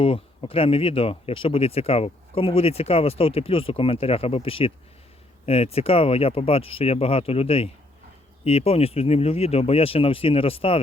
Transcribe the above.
Окреме відео, якщо буде цікаво. Кому буде цікаво, ставте плюс у коментарях або пишіть цікаво, я побачу, що є багато людей. І повністю знімлю відео, бо я ще на всі не розставив.